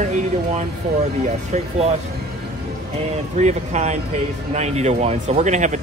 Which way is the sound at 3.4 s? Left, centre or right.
Right.